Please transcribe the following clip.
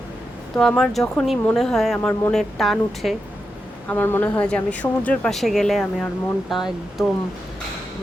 তো আমার যখনই মনে হয় আমার মনের টান উঠে, আমার মনে হয় যে আমি সমুদ্রের পাশে গেলে আমার মনটা একদম।